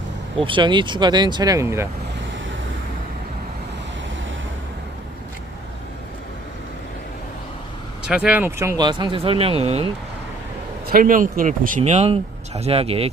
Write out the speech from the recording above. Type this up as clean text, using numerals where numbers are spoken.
옵션이 추가된 차량입니다. 자세한 옵션과 상세 설명은 설명글을 보시면 자세하게.